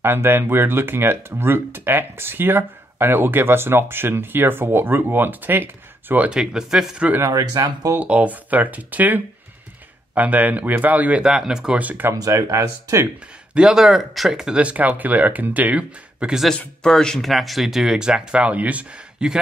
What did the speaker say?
And then we're looking at root x here, and it will give us an option here for what root we want to take. So we want to take the fifth root in our example of 32, and then we evaluate that, and of course it comes out as 2. The other trick that this calculator can do, because this version can actually do exact values, you can